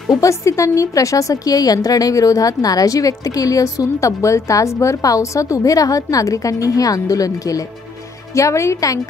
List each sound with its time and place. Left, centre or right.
0.1 s a woman's voice: left